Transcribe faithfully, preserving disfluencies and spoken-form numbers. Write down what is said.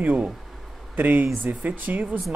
três efetivos.